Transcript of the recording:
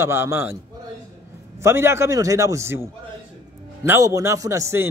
Bamaanyi. Family ya Chameleone terina buzibu. Naawe bw'onaafuna ssente.